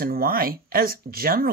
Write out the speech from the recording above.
And Y as general.